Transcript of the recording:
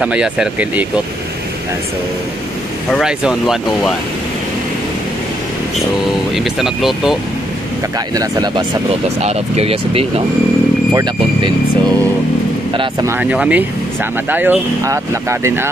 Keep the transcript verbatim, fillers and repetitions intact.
Maya Circle ikot. Yan, so Horizon one oh one. So imbis na magluto, kakain na lang sa labas sa Brutus out of curiosity, no? For the content. So tara, samahan nyo kami. Sama tayo at lakadin ang